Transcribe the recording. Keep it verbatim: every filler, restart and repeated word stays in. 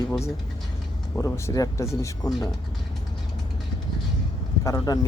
বোঝে। প্রবাসীর একটা জিনিস কোনটা, কারোটা।